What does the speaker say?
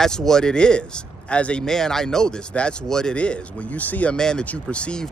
That's what it is. As a man, I know this. That's what it is. When you see a man that you perceive